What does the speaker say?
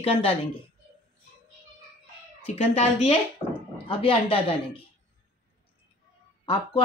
Chicken डालेंगे, chicken डाल दिए। अभी अंडा डालेंगे। आपको।